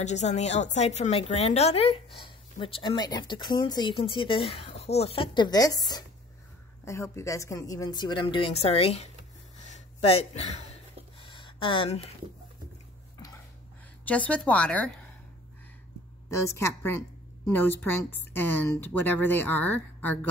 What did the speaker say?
Just on the outside from my granddaughter, which I might have to clean so you can see the whole effect of this. I hope you guys can even see what I'm doing, sorry. But just with water, those cat print, nose prints, and whatever they are, are gone.